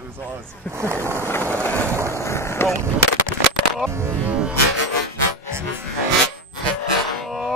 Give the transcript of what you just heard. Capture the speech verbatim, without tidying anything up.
It was awesome.